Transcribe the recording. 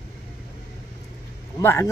Cũng bạn.